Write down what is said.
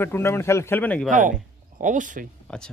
Tournament খেলবে নাকি? হ্যাঁ, অবশ্যই। আচ্ছা।